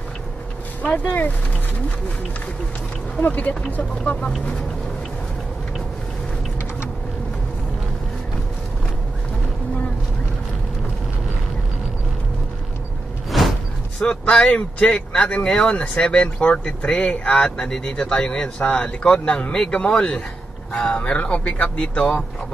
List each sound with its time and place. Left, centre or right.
1.0 s speech: left
3.2 s speech: left
13.3 s a sound: centre
14.0 s speech: centre